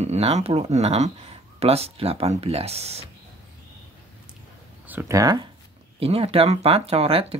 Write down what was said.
66 plus 18. Sudah. Ini ada 4 coret.